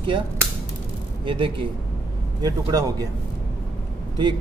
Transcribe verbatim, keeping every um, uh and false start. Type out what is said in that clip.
किया, ये देखिए ये टुकड़ा हो गया। तो ये।